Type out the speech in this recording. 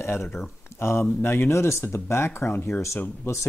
Editor. Now you notice that the background here, so let's take